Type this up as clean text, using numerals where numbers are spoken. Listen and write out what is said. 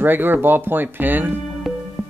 Regular ballpoint pen.